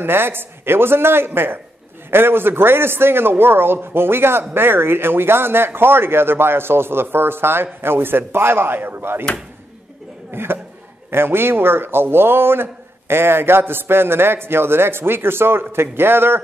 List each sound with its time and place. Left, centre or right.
0.0 s a man's voice: right
10.3 s a man's voice: right